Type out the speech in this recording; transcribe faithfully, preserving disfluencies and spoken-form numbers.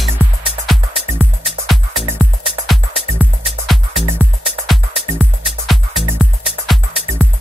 (no speech)